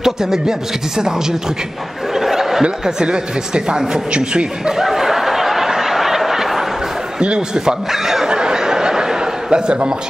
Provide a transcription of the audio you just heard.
Toi, t'es un mec bien parce que tu essaies d'arranger les trucs. Mais là, quand elle s'est levée, tu fais Stéphane, faut que tu me suives. Il est où Stéphane? Là, ça va marcher.